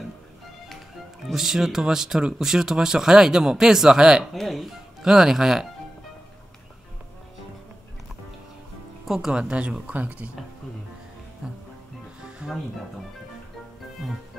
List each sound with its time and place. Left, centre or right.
1.2 s speech: centre
4.3 s speech: centre
9.0 s speech: centre
9.3 s speech: centre
11.4 s music: centre
14.0 s speech: centre